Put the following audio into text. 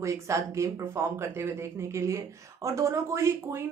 को एक साथ गेम परफॉर्म करते हुए देखने के लिए और दोनों को ही क्वीन।